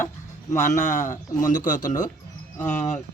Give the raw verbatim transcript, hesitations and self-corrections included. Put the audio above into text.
మా అన్న ముందుకు పోతుండు. ఆ,